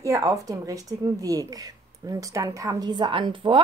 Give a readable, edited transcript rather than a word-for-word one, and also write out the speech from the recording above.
Ihr auf dem richtigen Weg. Und dann kam diese Antwort.